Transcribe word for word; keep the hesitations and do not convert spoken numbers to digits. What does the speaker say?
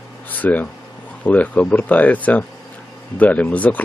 Все легко обертається. Далі ми закручуємо.